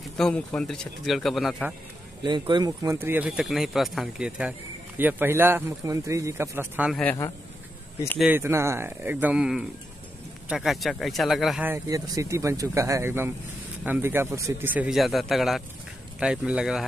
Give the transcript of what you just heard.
कितना मुख्यमंत्री छत्तीसगढ़ का बना था, लेकिन कोई मुख्यमंत्री अभी तक नहीं प्रस्थान किए थे। यह पहला मुख्यमंत्री जी का प्रस्थान है यहाँ, इसलिए इतना एकदम चकाचक ऐसा लग रहा है कि ये तो सिटी बन चुका है, एकदम अंबिकापुर सिटी से भी ज़्यादा तगड़ा टाइप में लग रहा है।